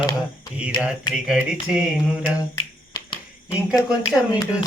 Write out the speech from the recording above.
ఈ రాత్రి గడిచేనురా, ఇంకా కొంచెం ఇటు.